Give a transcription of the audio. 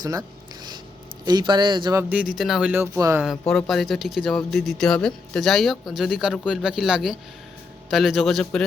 না। এই পারে জবাব দিয়ে দিতে না হইলেও পরপারে তো ঠিকই জবাব দিয়ে দিতে হবে। তো যাই হোক, যদি কারো কোয়েল পাখি লাগে তাহলে যোগাযোগ করে।